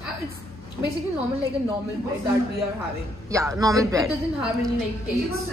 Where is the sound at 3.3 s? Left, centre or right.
Centre.